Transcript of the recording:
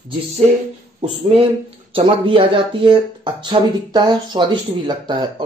जिससे उसमें चमक भी आ जाती है, अच्छा भी दिखता है, स्वादिष्ट भी लगता है।